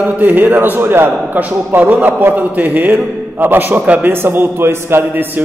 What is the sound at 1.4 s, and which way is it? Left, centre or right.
A man's voice, right.